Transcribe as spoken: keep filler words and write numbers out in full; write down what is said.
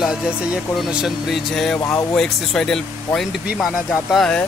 जैसे ये coronation bridge है, वहाँ वो एक सुसाइडल पॉइंट भी माना जाता है।